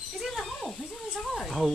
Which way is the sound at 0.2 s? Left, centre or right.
Centre.